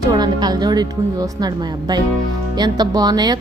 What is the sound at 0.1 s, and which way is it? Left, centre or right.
A woman's voice, centre.